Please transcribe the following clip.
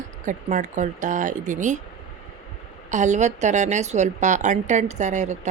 Cut ಮಾಡ್ಕೊಳ್ತಾ ಇದ್ದೀನಿ. ಹಲ್ವದ ಥರನೇ ಸ್ವಲ್ಪ ಅಂಟಂಟು ಥರ ಇರುತ್ತೆ.